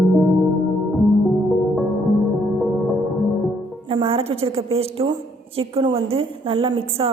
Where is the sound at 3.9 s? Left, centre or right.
Right.